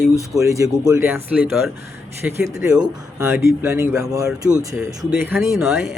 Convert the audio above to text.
Use করি যে Google translator, সেক্ষেত্রেও ডিপ লার্নিং ব্যবহার চলছে। শুধু এখানেই নয়।